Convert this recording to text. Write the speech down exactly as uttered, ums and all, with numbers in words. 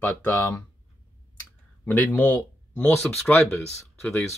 But um, we need more, more subscribers to these.